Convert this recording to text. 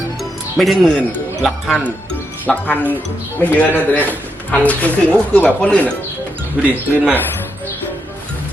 ไม่ถึงหมื่นหลักพัน หลักพันไม่เยอะนะตัวเนี้ยพันครึ่งๆโอ้คือแบบโคตรลื่นอ่ะ ดูดิลื่นมาก